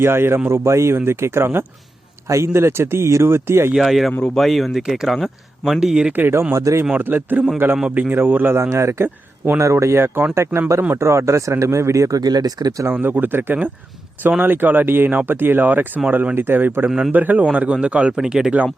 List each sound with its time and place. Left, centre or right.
0.0 s speech: right
3.8 s speech: centre
6.1 s speech: right
6.5 s speech: right
7.0 s speech: right
7.9 s a man's voice: centre
8.1 s speech: right
8.7 s speech: right
12.9 s a man's voice: right
16.3 s speech: right
16.8 s a man's voice: centre
17.1 s a man's voice: right; by 18.5 s centre